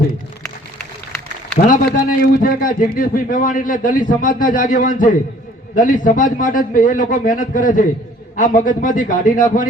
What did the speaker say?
ઘણા બધાને એવું છે કે આ જિગ્નેશભાઈ મેવાણી એટલે દલિત સમાજના જ આગેવાન છે, દલિત સમાજ માટે જ એ લોકો મહેનત કરે છે. આ મગજમાંથી કાઢી નાખવાની.